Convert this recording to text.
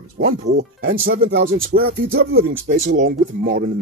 one pool, and 7,000 square feet of living space along with modern